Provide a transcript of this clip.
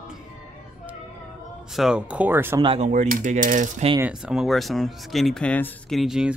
So of course I'm not going to wear these big ass pants. I'm going to wear some skinny pants, skinny jeans.